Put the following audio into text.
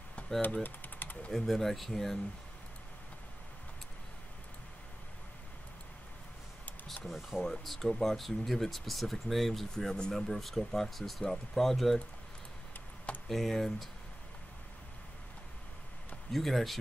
Grab it, and then I can, just going to call it ScopeBox. You can give it specific names if you have a number of scope boxes throughout the project, and you can actually